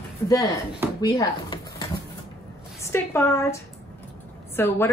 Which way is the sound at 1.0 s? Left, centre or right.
Centre.